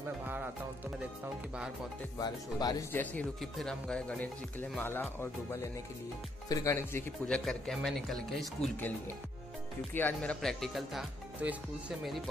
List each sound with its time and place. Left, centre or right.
0.2 s music: right
2.1 s speech: left
2.9 s speech: left
3.3 s speech: centre
4.6 s speech: left
5.2 s speech: left
7.2 s speech: centre
9.9 s speech: left
10.4 s speech: centre
11.4 s speech: centre